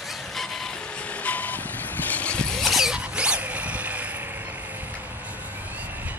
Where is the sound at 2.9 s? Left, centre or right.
Right.